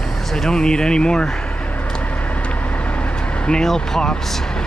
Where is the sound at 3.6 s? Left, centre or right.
Centre.